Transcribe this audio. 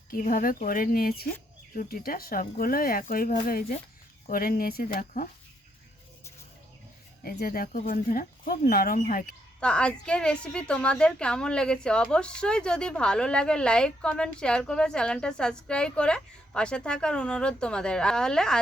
কিভাবে করে নিয়েছি রুটিটা, সবগুলো একইভাবে এই যে করে নিয়েছি। দেখো, এই যে দেখো বন্ধুরা, খুব নরম হয়। তো আজকের রেসিপি তোমাদের কেমন লেগেছে অবশ্যই যদি ভালো লাগে like comment share করবে, চ্যানেলটা সাবস্ক্রাইব করে পাশে থাকার অনুরোধ তোমাদের। তাহলে।